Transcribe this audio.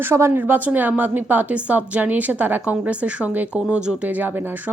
লোকসভা নির্বাচনে আম আদমি পার্টি সাফ জানিয়েছে, তারা কংগ্রেসের সঙ্গে কোনো জোটে যাবে না।